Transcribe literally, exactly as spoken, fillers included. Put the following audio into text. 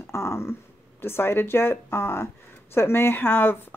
um, decided yet. Uh, so it may have